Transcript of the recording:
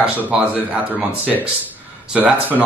Cash flow positive after month 6. So that's phenomenal.